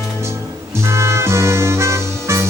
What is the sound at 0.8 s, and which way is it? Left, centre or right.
Music, right.